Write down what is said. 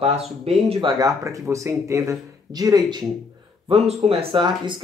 Passo bem devagar para que você entenda direitinho. Vamos começar.